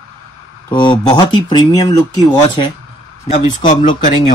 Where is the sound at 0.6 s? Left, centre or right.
Centre.